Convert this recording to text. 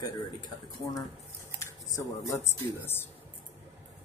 I already cut the corner. So let's do this.